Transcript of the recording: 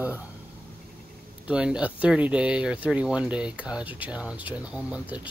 Doing a 30-day or 31-day Kaja challenge during the whole month of